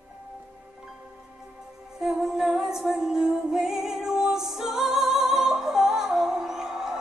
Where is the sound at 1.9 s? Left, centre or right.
Centre.